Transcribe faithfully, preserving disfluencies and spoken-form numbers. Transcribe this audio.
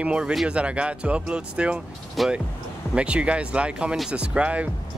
More videos that I got to upload still, but make sure you guys like, comment, and subscribe.